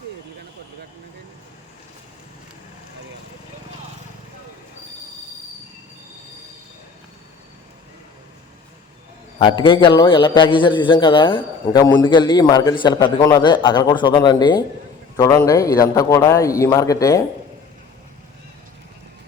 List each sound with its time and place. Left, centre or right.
9.4 s a man's voice: centre